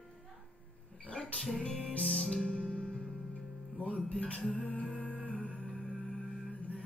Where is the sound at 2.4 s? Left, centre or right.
Left.